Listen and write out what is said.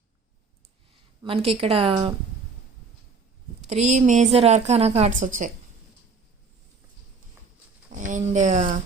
మనకి ఇక్కడ 3 major arcana cards వచ్చాయి. అండ్